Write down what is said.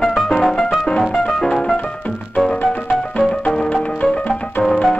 (no speech)